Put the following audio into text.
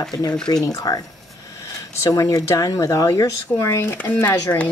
Up into a greeting card. So when you're done with all your scoring and measuring,